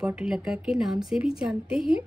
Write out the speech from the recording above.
Portulaca के नाम से भी जानते हैं।